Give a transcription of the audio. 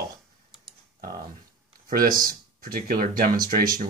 For this particular demonstration,